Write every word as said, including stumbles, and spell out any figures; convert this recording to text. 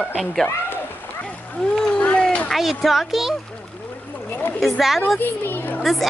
And go. Are you talking? Is that what this